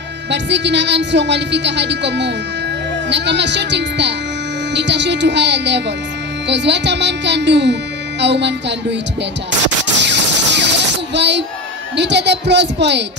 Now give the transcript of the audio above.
But si kina Armstrong walifika hadi kwa moon. Na kama shooting star, nitashoot to higher levels. 'Cause what a man can do, a woman can do it better. Yangu vibe, nite the prose poet.